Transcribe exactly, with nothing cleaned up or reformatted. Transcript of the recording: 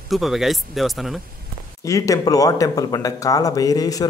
ತೂಪವೆ guys ದೇವಸ್ಥಾನ. ಈ temple ವಾ ಟೆಂಪಲ್ ಪಂಡ ಕಾಲಭೈರೇಶ್ವರ.